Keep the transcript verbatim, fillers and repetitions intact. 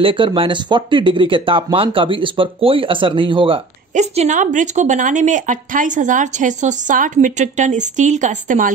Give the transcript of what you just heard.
लेकर minus forty degree के तापमान का भी इस पर कोई असर नहीं होगा। इस चिनाब ब्रिज को बनाने में अट्ठाईस हजार छह सौ साठ metric ton steel का इस्तेमाल।